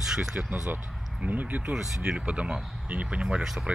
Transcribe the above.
6 лет назад, многие тоже сидели по домам и не понимали, что происходит.